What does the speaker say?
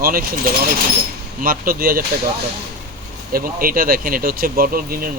অনেক সুন্দর, অনেক সুন্দর, মাত্র 2000 টাকা অফার। এবং এইটা দেখেন, এটা হচ্ছে বটল গ্রিনের।